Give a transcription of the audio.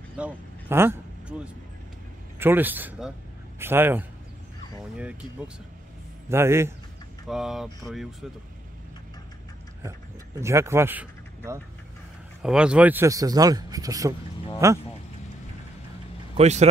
Znamo. A? Čuli smo. Čuli ste? Da. Šta je on? On je kickbokser. Da, i? Pa prvi u svetu. Đak vaš? Da. A vas dvojice ste znali što su? A? Koji ste